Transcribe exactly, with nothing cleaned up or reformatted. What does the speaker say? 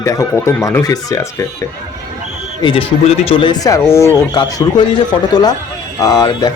দেখো কত মানুষ এসছে আজকে। এই যে শুভ্রজ্যোতি চলে এসছে আর ও ওর কাজ শুরু করে দিয়েছে ফটো তোলা। আর দেখো।